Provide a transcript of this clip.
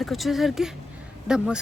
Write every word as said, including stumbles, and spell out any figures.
వచ్చేసరికి దమ్మ.